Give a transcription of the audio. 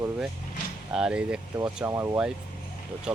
করবে। আর এই দেখতে পাচ্ছ আমার ওয়াইফ। তো চলো।